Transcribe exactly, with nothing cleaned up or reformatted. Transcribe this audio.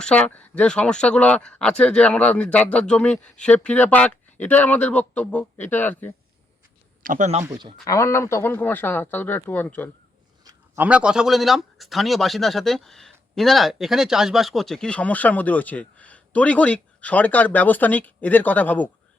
যে সমস্যাগুলো আছে, যে আমরা যার যার জমি সে ফিরে পাক, এটাই আমাদের বক্তব্য, এটাই আর কি। আপনার নাম পরিচয়? আমার নাম তপন কুমার সাহা, চাঁদুরিয়া টু অঞ্চল। আমরা কথা বলে নিলাম স্থানীয় বাসিন্দার সাথে। এনারা এখানে চাষবাস করছে, কিছু সমস্যার মধ্যে রয়েছে। তড়িঘড়ি সরকার ব্যবস্থা নিক, এদের কথা ভাবুক।